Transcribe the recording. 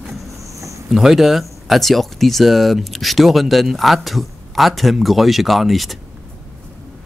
Und heute hat sie auch diese störenden Atemgeräusche gar nicht.